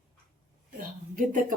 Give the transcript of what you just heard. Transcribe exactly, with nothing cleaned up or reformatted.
With the.